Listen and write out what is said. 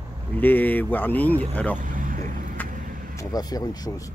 Les warnings, alors on va faire une chose.